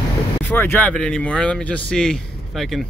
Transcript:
Before I drive it anymore, let me just see if I can